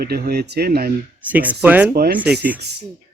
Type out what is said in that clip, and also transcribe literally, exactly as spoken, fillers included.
এটা হয়েছে nine six point six.